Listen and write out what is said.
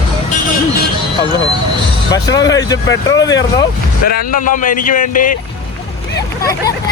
അല്ലോ, ഭക്ഷണം കഴിച്ച് പെട്രോൾ തീർന്നു. രണ്ടെണ്ണം എനിക്ക് വേണ്ടി.